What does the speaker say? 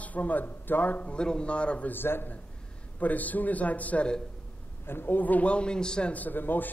From a dark little knot of resentment. But as soon as I'd said it, an overwhelming sense of emotion.